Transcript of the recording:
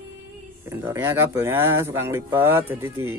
Sensornya kabelnya suka ngelipet, jadi di